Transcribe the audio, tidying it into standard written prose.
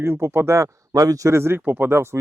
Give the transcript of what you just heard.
Він попаде, навіть через рік попаде в свої.